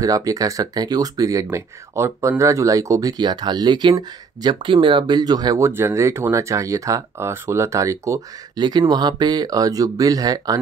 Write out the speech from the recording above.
फिर आप ये कह सकते हैं कि उस पीरियड में, और 15 जुलाई को भी किया था। लेकिन जबकि मेरा बिल जो है वो जनरेट होना चाहिए था 16 तारीख को, लेकिन वहाँ पे जो बिल है